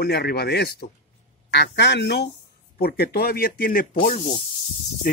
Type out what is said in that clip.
Arriba de esto. Acá no, porque todavía tiene polvo.